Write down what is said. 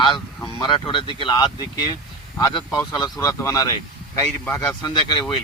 आज मराठवाड्यात देखील आजच पावसाला सुरुवात होणार आहे. काही भागात संध्याकाळी होईल.